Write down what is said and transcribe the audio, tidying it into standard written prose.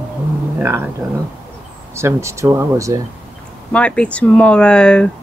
Yeah, I don't know. 72 hours here. Might be tomorrow.